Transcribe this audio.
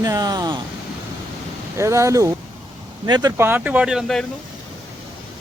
ഏതായാലും നേരത്തെ ഒരു പാട്ട് പാടിയത് എന്തായിരുന്നു?